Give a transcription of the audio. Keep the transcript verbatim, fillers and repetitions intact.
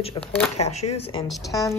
Of whole cashews and ten.